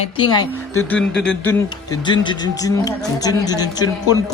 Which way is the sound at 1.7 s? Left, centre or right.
Centre.